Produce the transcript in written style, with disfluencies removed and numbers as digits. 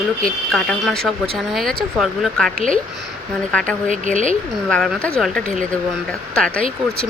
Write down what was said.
কাটা মানে সব গোছানো হয়ে গেছে, ফলগুলো কাটলেই মানে কাটা হয়ে গেলেই বাবার মাথায় জলটা ঢেলে দেবো আমরা। তাড়াতাড়ি করছি।